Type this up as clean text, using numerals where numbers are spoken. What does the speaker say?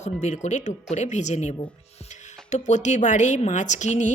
বের করে টুক করে ভেজে নেব। তো প্রতিবারেই মাছ কিনি।